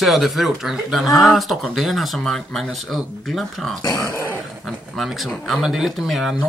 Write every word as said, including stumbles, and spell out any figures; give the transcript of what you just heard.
Söderförort. Den här Stockholm, det är den här som Magnus Uggla pratar. Man, man liksom, ja men det är lite mera.